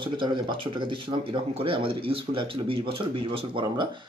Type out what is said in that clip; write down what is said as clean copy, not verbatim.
বছরে 4,500 টাকা দিচ্ছিলাম। এরকম করে আমাদের ইউজফুল লাইফ ছিল 20 বছর। 20 বছর পর আমরা